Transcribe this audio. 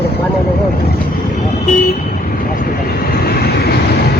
(no speech)